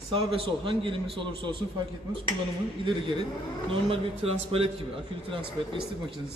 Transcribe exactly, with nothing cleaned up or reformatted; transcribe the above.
Sağ ve sol hangi elimiz olursa olsun fark etmez. Kullanımı ileri geri. Normal bir transpalet gibi, akülü transpalet ve istif makinesi.